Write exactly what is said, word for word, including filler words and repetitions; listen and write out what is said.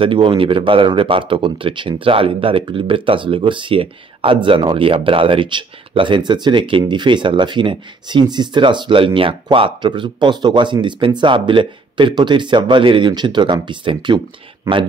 Di uomini per varare un reparto con tre centrali e dare più libertà sulle corsie a Zanoli e a Bradaric. La sensazione è che in difesa alla fine si insisterà sulla linea quattro, presupposto quasi indispensabile per potersi avvalere di un centrocampista in più. Ma